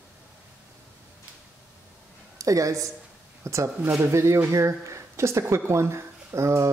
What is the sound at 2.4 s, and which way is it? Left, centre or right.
A woman's voice, right.